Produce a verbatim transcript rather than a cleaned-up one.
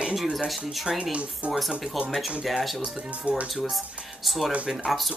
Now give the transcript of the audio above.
Injury was actually training for something called Metro Dash. I was looking forward to a sort of an obstacle.